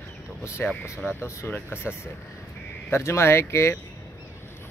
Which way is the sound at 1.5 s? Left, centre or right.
Left.